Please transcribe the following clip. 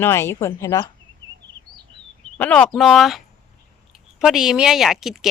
น้อยอยู่พุ่นเห็นบ่ มันออกหน่อ พอดีเมียอยากกินแก